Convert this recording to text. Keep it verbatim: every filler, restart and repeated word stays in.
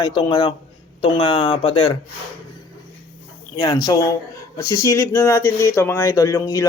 Itong ano, itong uh, pader. Yan. So, masisilip na natin dito mga idol yung ilaw.